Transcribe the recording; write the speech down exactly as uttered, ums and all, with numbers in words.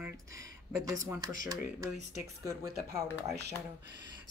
But this one for sure, it really sticks good with the powder eyeshadow.